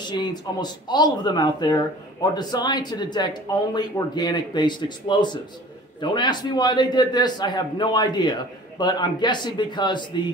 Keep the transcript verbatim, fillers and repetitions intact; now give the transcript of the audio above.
Machines, almost all of them out there, are designed to detect only organic-based explosives. Don't ask me why they did this, I have no idea, but I'm guessing because the